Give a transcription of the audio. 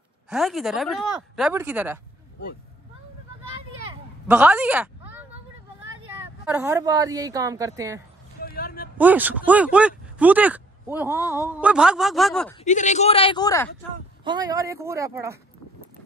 है किधर rabbit? Rabbit किधर है? भगा दिया। और हर बार यही काम करते हैं। ओए ओए ओए वो देख, ओए हाँ, ओए भाग भाग भाग भाग, इधर एक और है, एक और है। हाँ यार एक और है पड़ा।